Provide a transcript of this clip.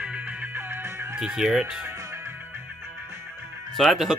You can hear it. So I have to hook